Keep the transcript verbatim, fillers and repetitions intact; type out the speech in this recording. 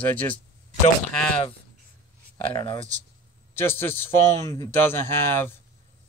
I just don't have, I don't know, it's just this phone doesn't have.